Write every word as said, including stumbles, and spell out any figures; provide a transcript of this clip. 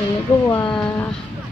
Ini gua.